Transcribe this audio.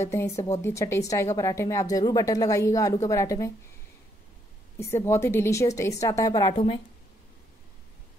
देते हैं, इससे बहुत ही अच्छा टेस्ट आएगा पराठे में। आप ज़रूर बटर लगाइएगा आलू के पराठे में, इससे बहुत ही डिलीशियस टेस्ट आता है पराठों में।